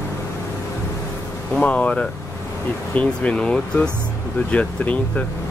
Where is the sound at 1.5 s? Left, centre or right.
Centre.